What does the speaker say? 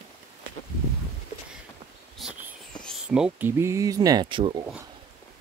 Smokey Bees Natural.